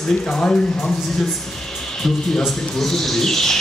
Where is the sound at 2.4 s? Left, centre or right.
Centre.